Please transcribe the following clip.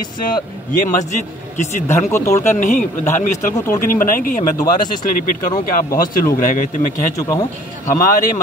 ये मस्जिद किसी धर्म को तोड़कर नहीं, धार्मिक स्थल को तोड़कर नहीं बनाई गई है। मैं दोबारा से इसलिए रिपीट कर रहा हूँ कि आप बहुत से लोग रह गए थे, मैं कह चुका हूँ हमारे।